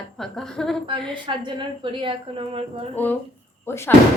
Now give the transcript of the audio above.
ফাঁকা। আমি সাতজনের পরি এখন আমার ও।